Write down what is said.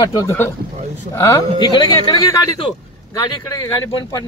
आठवतो. हा, इकडे घे, इकडे घे गाडी, तू गाडी इकडे घे, गाडी बंद पडणार.